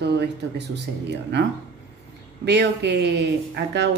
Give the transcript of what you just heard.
Todo esto que sucedió, ¿no? Veo que acá